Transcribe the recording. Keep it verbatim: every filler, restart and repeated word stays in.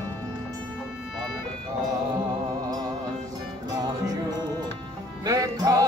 Because it calls you, because.